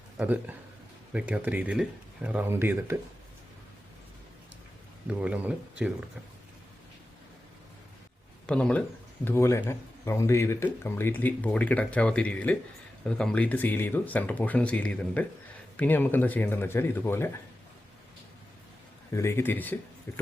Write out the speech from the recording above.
അത് വെക്കാത്ത രീതിയിൽ റൗണ്ട് ചെയ്തിട്ട് ഇതുപോലെ നമ്മൾ ചെയ്ത് കൊടുക്കുക. അപ്പം നമ്മൾ ഇതുപോലെ തന്നെ റൗണ്ട് ചെയ്തിട്ട് കംപ്ലീറ്റ്ലി ബോഡിക്ക് ടച്ച് ആവാത്ത രീതിയിൽ അത് കംപ്ലീറ്റ് സീൽ ചെയ്തു, central portion seal ചെയ്തിട്ടുണ്ട്. പിന്നെ നമുക്ക് എന്താ ചെയ്യേണ്ടതെന്ന് വെച്ചാൽ ഇതുപോലെ ഇതിലേക്ക് തിരിച്ച് ഇട്ട്.